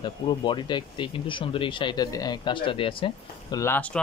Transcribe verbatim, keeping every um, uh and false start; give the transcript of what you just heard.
পুরো বডিটাতেই কিন্তু সুন্দর এই শাড়িটা কাজটা দেওয়া আছে। তো লাস্ট।